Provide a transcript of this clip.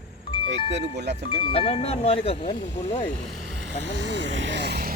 ไอ้เขื่อนอุบลรัตน์สำเร็จ คันมันเนินน้อยนี่ก็เหินขึ้นพุ่นเลยคันมันมีนั่นแน่